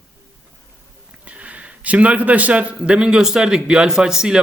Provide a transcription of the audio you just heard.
Şimdi arkadaşlar demin gösterdik, bir alfa açısıyla.